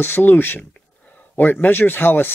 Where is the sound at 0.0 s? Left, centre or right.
Left.